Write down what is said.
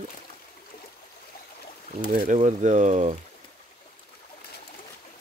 Wherever the